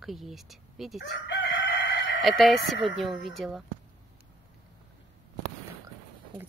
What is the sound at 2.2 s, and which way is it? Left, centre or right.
Speech, centre.